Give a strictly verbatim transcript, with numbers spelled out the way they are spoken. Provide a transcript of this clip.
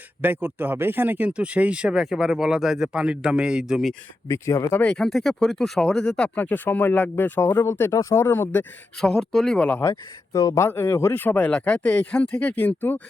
ব্যয় করতে হবে। এখানে কিন্তু সেই হিসেবে একেবারে বলা যায় যে পানির দামে এই জমি বিক্রি হবে। তবে এখান থেকে ফরিদপুর শহরে যেতে আপনাকে সময় লাগবে। শহরে বলতে এটাও শহরের মধ্যে শহরতলি বলা হয়, তো বা হরিসভা এলাকায়। তো এখান থেকে কিন্তু।